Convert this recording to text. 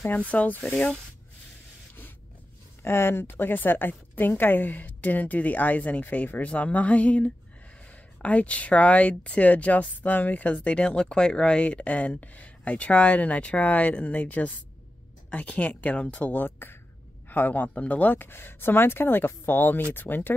Fansells video. And like I said, I think I didn't do the eyes any favors on mine. I tried to adjust them because they didn't look quite right, and I tried and I tried, and they just, I can't get them to look how I want them to look. So mine's kind of like a fall meets winter.